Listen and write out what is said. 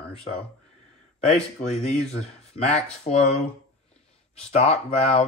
So basically these MaxFlo stock valve.